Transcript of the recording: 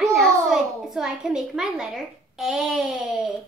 Now so I can make my letter A.